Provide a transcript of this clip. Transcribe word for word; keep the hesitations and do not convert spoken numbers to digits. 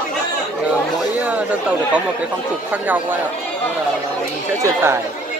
Mỗi dân tộc thì có một cái phong tục khác nhau các bạn ạ. Nên là mình sẽ truyền tải.